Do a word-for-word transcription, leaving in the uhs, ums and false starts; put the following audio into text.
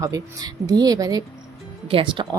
হবে। দিয়ে এবারে গ্যাসটা।